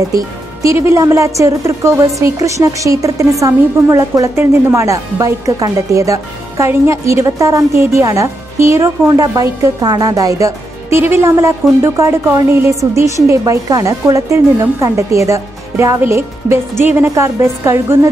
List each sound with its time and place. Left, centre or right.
0.1 s a woman's voice: right